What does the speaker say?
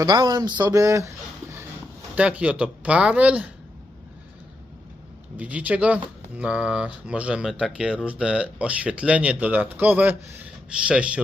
Dodałem sobie taki oto panel. Widzicie go? Możemy takie różne oświetlenie dodatkowe. 6.